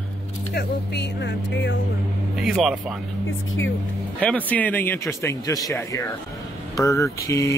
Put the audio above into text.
He's got little feet and a tail. And he's a lot of fun. He's cute. Haven't seen anything interesting just yet here. Burger King.